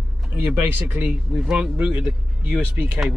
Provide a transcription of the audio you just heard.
You basically, we've routed the USB cable.